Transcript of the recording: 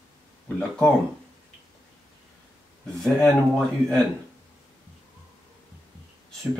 ولا comme Vn moins Un.